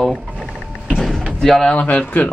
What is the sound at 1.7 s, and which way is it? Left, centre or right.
Speech, left.